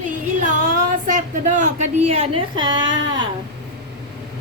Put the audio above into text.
หลีอีหลอแซ่บกระดอกกระเดียเนื้อค่ะ